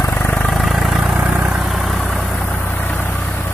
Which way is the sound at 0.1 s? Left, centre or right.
Left.